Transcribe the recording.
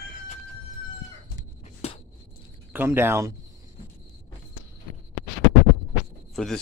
Come down for this.